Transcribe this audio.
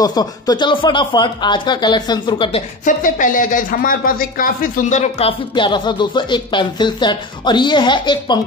दोस्तों। तो चलो फटाफट आज का कलेक्शन शुरू करते हैं। सबसे पहले गाइस हमारे पास एक काफी सुंदर और काफी प्यारा सा दोस्तों एक पेंसिल सेट, और ये है एक।